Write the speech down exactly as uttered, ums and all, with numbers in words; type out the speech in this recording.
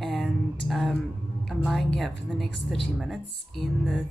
And um, I'm lying here for the next thirty minutes in the